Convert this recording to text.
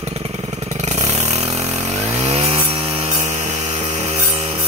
(no speech)